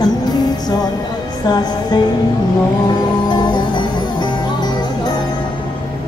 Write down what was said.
等於在殺死我。